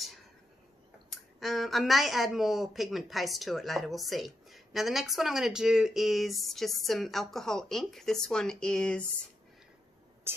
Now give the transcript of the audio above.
I may add more pigment paste to it later, we'll see. Now the next one I'm going to do is just some alcohol ink. This one is